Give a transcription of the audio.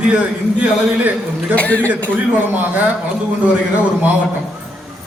இந்திய அளவிலே ஒரு மிகப்பெரிய தொழில் வளமாக வளர்ந்து கொண்டு வருகிற ஒரு மாவட்டம்.